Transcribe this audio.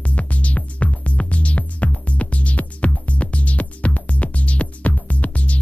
(no speech)